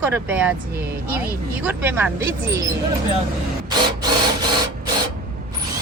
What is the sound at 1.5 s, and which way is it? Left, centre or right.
Speech, centre.